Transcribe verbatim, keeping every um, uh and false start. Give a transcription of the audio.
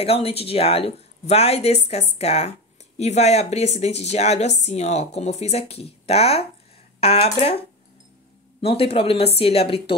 Pegar um dente de alho, vai descascar e vai abrir esse dente de alho assim, ó, como eu fiz aqui, tá? Abra, não tem problema se ele abrir todo.